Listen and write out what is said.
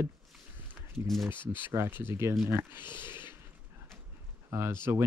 You can there's some scratches again there. So.